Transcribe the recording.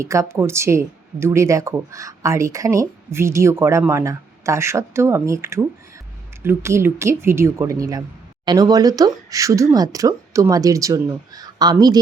Makeup করছে, দূরে দেখো। আর এখানে ভিডিও করা মানা, তা সত্ত্বেও আমি একটু লুকিয়ে লুকিয়ে ভিডিও করে নিলাম। কেন বলো তো? শুধুমাত্র তোমাদের জন্য। আমি।